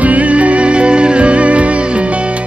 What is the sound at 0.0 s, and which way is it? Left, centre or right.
Music, right.